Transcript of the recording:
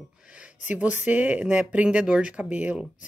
Se você, né, prendedor de cabelo.